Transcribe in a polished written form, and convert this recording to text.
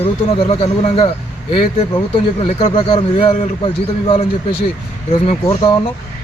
పెరుగుతున్న ధరలకు అనుగుణంగా ఏదైతే ప్రభుత్వం చెప్పిన లెక్కల ప్రకారం 26,000 రూపాయలు జీతం ఇవ్వాలని చెప్పేసి ఈరోజు మేము కోరుతా ఉన్నాం.